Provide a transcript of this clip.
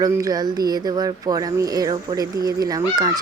গরম জল দিয়ে দেওয়ার পর আমি এর ওপরে দিয়ে দিলাম কাঁচা।